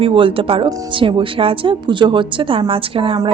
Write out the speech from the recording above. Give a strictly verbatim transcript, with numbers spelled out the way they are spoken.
বলতে পারো, সে বসে আছে, পুজো হচ্ছে, তার মাঝখানে আমরা।